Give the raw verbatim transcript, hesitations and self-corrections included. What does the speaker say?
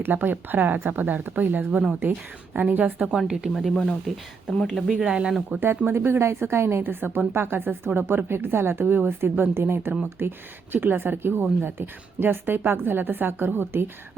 प फराळाचा पदार्थ पहिलाच बनवते आणि जास्त क्वांटिटीमध्ये बनवते. तर म्हटलं बिघडायला नको. त्यातमध्ये बिघडायचं काही नाही तसं, पण पाकाचंच थोडं परफेक्ट झाला तर व्यवस्थित बनते, नाही तर मग ते चिखलासारखी होऊन जाते. जास्तही पाक झाला तर साखर होते.